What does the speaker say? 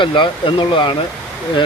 അല്ല എന്നുള്ളതാണ്.